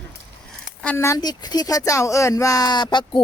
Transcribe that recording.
อันนั้นที่เขาเจ้าเอิ้นว่าผักกู